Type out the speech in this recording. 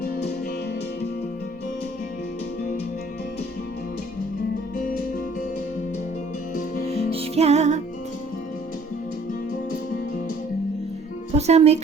Świat pozamykany.